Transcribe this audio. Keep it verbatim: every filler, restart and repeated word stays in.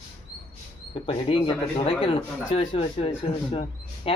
ಯಪ್ಪ, ಹೆಡಿ ಹಿಂಗೆ ದೊಡ್ಡಕ್ಕೆ. ಶಿವ ಶಿವ ಶಿವ ಶಿವ ಶಿವ.